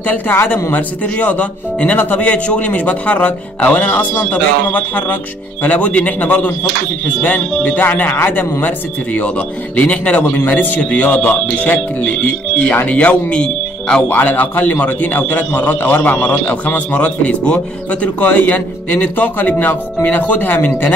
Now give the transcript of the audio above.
الثالثة عدم ممارسة الرياضة، ان أنا طبيعة شغلي مش بتحرك، أو أنا أصلا طبيعتي ما بتحركش، فلا بد ان إحنا برضو نحط في الحسبان بتاعنا عدم ممارسة الرياضة، لأن إحنا لو ما بنمارسش الرياضة بشكل يعني يومي أو على الأقل مرتين أو ثلاث مرات أو أربع مرات أو خمس مرات في الأسبوع، فتلقائيا ان الطاقة اللي بناخدها من.